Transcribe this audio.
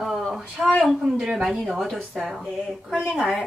샤워용품들을 많이 넣어뒀어요. 네, 컬링